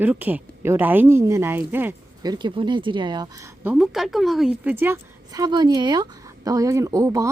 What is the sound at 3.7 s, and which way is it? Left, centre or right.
A woman's voice, centre.